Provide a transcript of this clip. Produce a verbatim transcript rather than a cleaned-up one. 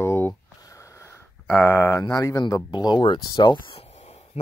Uh, not even the blower itself.